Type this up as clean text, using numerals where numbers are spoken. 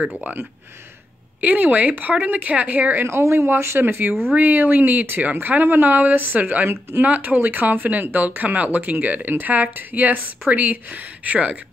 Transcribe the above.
One. Anyway, pardon the cat hair and only wash them if you really need to. I'm kind of a novice, so I'm not totally confident they'll come out looking good. Intact, yes, pretty, shrug.